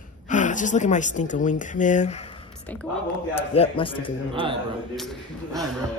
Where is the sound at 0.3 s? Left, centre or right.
Left.